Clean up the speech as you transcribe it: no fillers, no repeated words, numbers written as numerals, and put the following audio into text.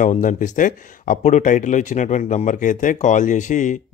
ఉందనిపిస్తే అప్పుడు టైటిల్లో ఇచ్చినటువంటి నెంబర్కి అయితే కాల్ చేసి.